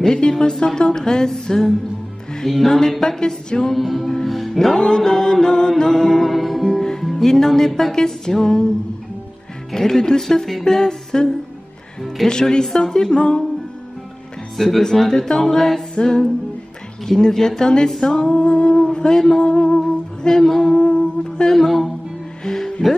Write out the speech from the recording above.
Mais vivre sans tendresse, il n'en est pas question. Non, non, non, non, il n'en est pas question. Quelle douce faiblesse, quel joli sentiment, ce besoin de tendresse qui nous vient en naissant, vraiment, vraiment, vraiment. Le